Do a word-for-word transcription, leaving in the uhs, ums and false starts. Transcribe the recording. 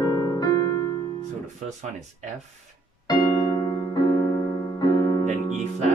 So the first one is F, then E flat.